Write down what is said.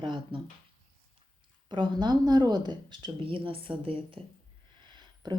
Прогнав народи, щоб її насадити.